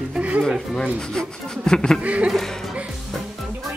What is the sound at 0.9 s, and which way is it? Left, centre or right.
Speech, centre.